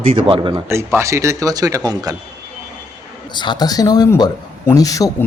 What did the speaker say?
দিতে পারবে না। আর এই পাশে এটা দেখতে পাচ্ছ, এটা কঙ্কাল। 27শে নভেম্বর 1900।